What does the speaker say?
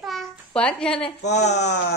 Pat jane. Pa.